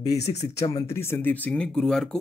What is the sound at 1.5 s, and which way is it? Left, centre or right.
Speech, centre.